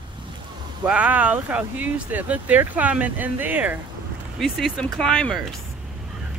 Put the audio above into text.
Wow, look how huge that. Look, they're climbing in there. We see some climbers.